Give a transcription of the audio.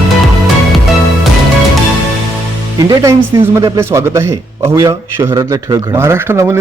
India times news मध्ये आपले स्वागत आहे. पाहूया शहरातल्या ठळक घडामोडी. महाराष्ट्र.